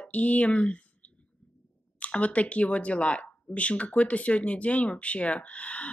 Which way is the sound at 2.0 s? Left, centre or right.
Left.